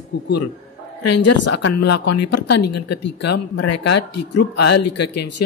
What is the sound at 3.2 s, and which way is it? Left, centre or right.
Speech, left.